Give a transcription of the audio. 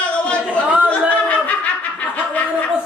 Waana.